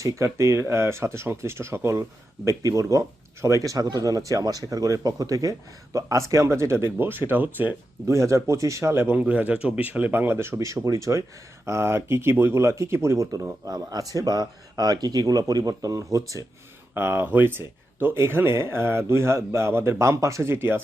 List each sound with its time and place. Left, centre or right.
0.0 s speech: right
8.0 s speech: right
9.1 s speech: centre; by 16.4 s right
16.9 s speech: right